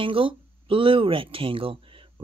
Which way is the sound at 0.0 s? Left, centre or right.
Right.